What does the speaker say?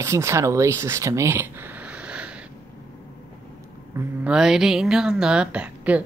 It seems kind of racist to me. Riding on the back of